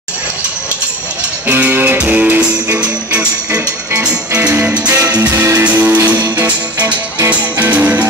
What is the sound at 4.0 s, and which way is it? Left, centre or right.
Music, right.